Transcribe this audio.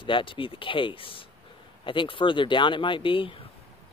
That to be the case. I think further down it might be.